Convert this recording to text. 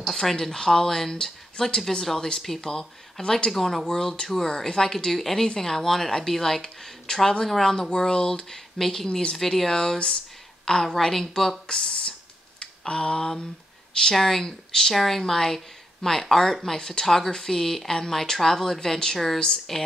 A friend in Holland. I'd like to visit all these people. I'd like to go on a world tour. If I could do anything I wanted, I'd be like traveling around the world, making these videos, writing books, sharing my art, my photography, and my travel adventures.